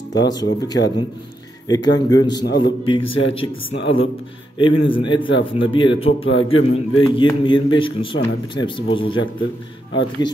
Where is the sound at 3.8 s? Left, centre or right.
Left.